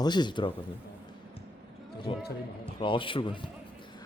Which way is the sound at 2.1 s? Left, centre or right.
Left.